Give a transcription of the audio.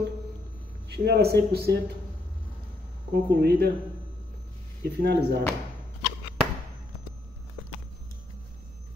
Chinela 100% concluída e finalizada.